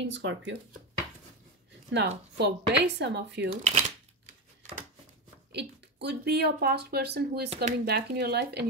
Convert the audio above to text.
Scorpio. Now, for very some of you, it could be your past person who is coming back in your life and